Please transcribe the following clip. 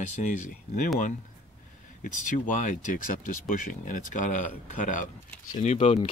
Nice and easy. The new one, it's too wide to accept this bushing, and it's got a cutout. So new Bowden